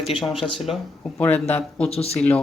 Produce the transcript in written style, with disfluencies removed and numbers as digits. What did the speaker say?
কি সমস্যা ছিল? উপরের দাঁত উঁচু ছিল।